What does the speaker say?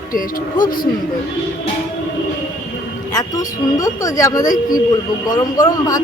Test, খুব সুন্দর, এত সুন্দর তো যে আপনাদের কি বলবো। গরম গরম ভাত।